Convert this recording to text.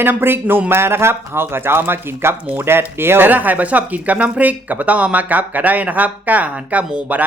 น้ำพริกหนุ่มมานะครับ เฮาก็จะเอามากิ๋นกับหมูแดดเดียว แต่ถ้าใผบ่ชอบกิ๋นกับน้ำพริกก็บ่ต้องเอามากับก็ได้นะครับ ก้าหันก้าหมูบ่ได